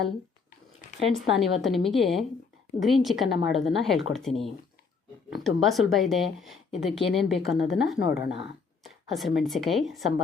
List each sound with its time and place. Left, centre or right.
1.4 s speech: centre
8.2 s speech: left
8.8 s speech: centre